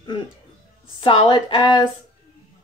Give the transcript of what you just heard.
solid as.